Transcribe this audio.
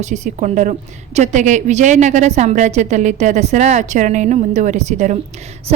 ಘೋಷಿಸಿಕೊಂಡರು. ಜೊತೆಗೆ ವಿಜಯನಗರ ಸಾಮ್ರಾಜ್ಯದಲ್ಲಿದ್ದ ದಸರಾ ಆಚರಣೆಯನ್ನು ಮುಂದುವರೆಸಿದರು.